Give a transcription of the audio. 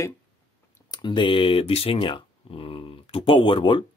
Diseña tu Powerball.